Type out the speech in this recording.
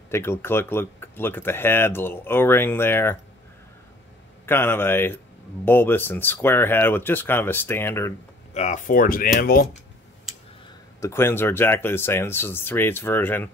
Take a quick look at the head, the little O-ring there. Kind of a bulbous and square head with just kind of a standard forged anvil. The quins are exactly the same. This is the 3/8 version.